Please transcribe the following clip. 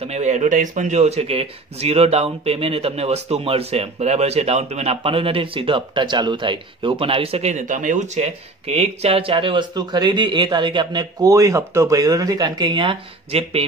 તમે એડવર્ટાઇઝ પણ જોયો છે કે zero down payment તમને વસ્તુ મળશે, બરાબર છે? ડાઉન પેમેન્ટ આપવાનું જ નથી, સીધો હપ્તા ચાલુ થાય, એવું પણ આવી શકે ને? તો આમાં એવું જ છે કે 1/4/4 વસ્તુ ખરીદી, એ તારીખે આપણે કોઈ હપ્તો ભર્યો નથી, કારણ કે અહીંયા જે.